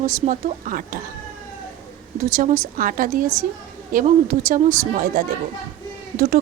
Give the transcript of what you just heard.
মতো আটা, 2 চামচ আটা দিয়েছি এবং 2 চামচ ময়দা দেব। দুটো।